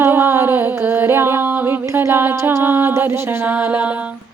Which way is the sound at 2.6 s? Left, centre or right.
Right.